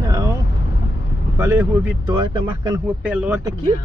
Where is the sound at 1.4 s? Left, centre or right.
Centre.